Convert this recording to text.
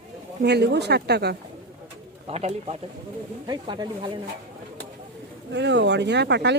ভেলগু 60 টাকা। পাটালি, পাটালি। পাটালি ভালো না। অরিজিনাল পাটালি।